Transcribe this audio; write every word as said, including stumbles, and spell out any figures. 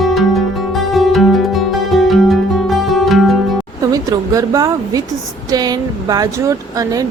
તો મિત્રો, garba with stand, બાજોટ અને.